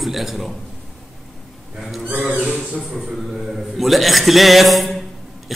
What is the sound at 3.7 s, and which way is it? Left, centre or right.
A man's voice, centre.